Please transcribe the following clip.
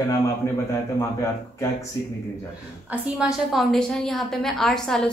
नाम आपने बताया था, वहाँ पे आप क्या सीखने के लिए जाते हैं? असीम आशा फाउंडेशन, यहाँ पे मैं 8 सालों।